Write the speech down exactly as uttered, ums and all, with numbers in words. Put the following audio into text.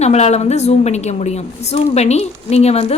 நம்மளால் வந்து ஜூம் பண்ணிக்க முடியும். ஜூம் பண்ணி நீங்கள் வந்து.